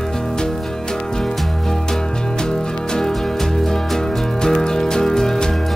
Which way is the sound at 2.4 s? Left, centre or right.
Centre.